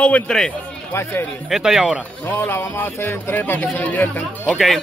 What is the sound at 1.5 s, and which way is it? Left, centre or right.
Speech, centre.